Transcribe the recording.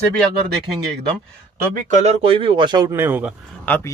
से भी अगर देखेंगे एकदम तो भी कलर कोई भी वॉश आउट नहीं होगा। आप।